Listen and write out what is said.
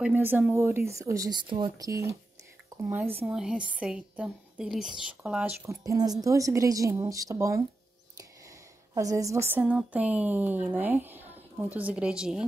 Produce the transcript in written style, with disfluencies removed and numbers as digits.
Oi, meus amores, hoje estou aqui com mais uma receita delícia de chocolate com apenas dois ingredientes, tá bom? Às vezes você não tem, né, muitos ingredientes.